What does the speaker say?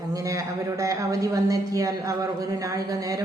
അങ്ങനെ അവരുടെ അവധി വന്നെത്തിയാൽ അവർ ഒരു നാഴിക നേരം.